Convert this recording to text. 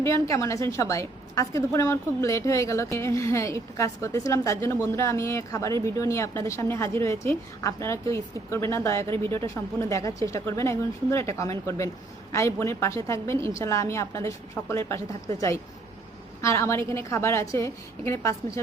Everyone, কেমন আছেন সবাই? আজকে দুপুরে আমার খুব লেট হয়ে গেল, একটু কাজ করতেছিলাম, তার জন্য বন্ধুরা আমি খাবারের ভিডিও নিয়ে আপনাদের সামনে হাজির হয়েছি। আপনারা কেউ স্কিপ করবেন না, দয়া করে ভিডিওটা সম্পূর্ণ দেখার চেষ্টা করবেন এবং সুন্দর একটা কমেন্ট করবেন আর বোনের পাশে থাকবেন। ইনশাল্লাহ আমি আপনাদের সকলের পাশে থাকতে চাই। আর আমার এখানে খাবার আছে, এখানে পাঁচ।